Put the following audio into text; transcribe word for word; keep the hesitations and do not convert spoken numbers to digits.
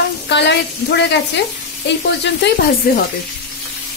Colour ধরে গেছে, এই পর্যন্তই ভাজতে হবে।